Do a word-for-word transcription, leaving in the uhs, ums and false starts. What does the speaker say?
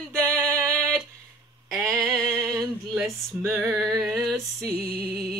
Endless mercy.